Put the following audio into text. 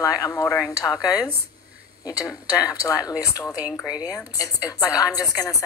Like, I'm ordering tacos. You don't have to like list all the ingredients. It's like I'm just gonna say.